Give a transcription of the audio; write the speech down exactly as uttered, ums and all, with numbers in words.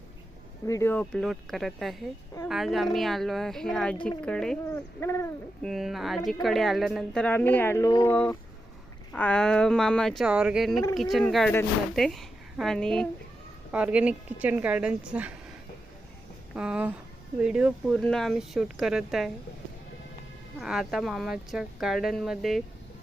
Video upload करत आहे. आज आम्ही आलो आहे आजीकडे. अं, आजीकडे आल्यानंतर आम्ही आलो आ, मामाच्या ऑर्गॅनिक किचन गार्डनमध्ये आणि ऑर्गॅनिक किचन गार्डनचा व्हिडिओ पूर्ण आम्ही शूट करत आहे. आता मामाच्या गार्डनमध्ये.